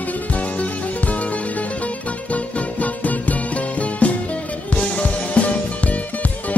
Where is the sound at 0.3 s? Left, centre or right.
Left.